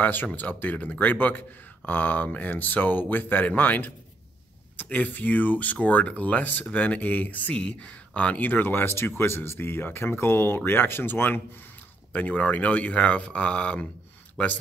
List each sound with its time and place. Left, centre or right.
0.0 s speech: left; by 14.5 s centre